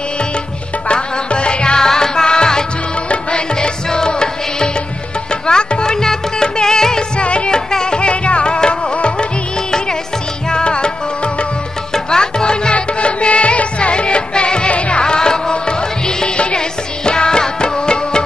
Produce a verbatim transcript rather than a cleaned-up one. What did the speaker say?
बाह बरा बाजू बंद सोहे। वाको नक बेसर पहरावो री रसिया को, वाको नक बेसर पहरावो री रसिया को।